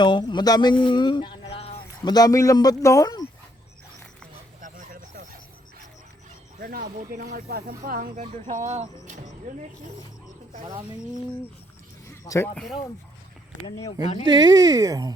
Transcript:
Oh, madaming lambat doon. Yan na, abuti ng alpasan pa hanggang doon sa maraming makwati ron. Ilan na yung Hindi.